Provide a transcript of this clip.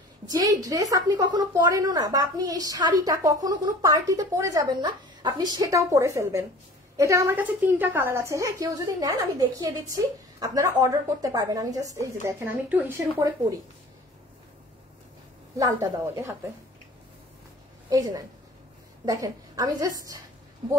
যেই ড্রেস আপনি কখনো পরেনও না, বা আপনি এই শাড়িটা কখনো কোনো পার্টিতে পরে যাবেন না, আপনি সেটাও পরে ফেলবেন। এটা আমার কাছে তিনটা কালার আছে, হ্যাঁ, কেউ যদি নেন আমি দেখিয়ে দিচ্ছি, আপনারা অর্ডার করতে পারবেন। আমি জাস্ট এই যে দেখেন, আমি একটু ইসের উপরে পরি, লালটা দাও আগে হাতে, এই যে নেন, দেখেন আমি জাস্ট।